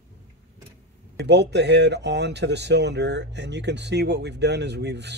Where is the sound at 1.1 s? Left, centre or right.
Right.